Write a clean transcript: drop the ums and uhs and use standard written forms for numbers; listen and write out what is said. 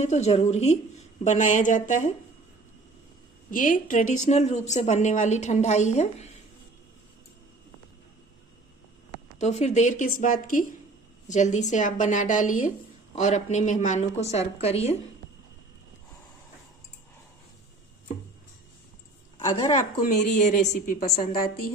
तो ज़रूर ही बनाया जाता है। ये ट्रेडिशनल रूप से बनने वाली ठंडाई है। तो फिर देर किस बात की, जल्दी से आप बना डालिए और अपने मेहमानों को सर्व करिए। अगर आपको मेरी ये रेसिपी पसंद आती है।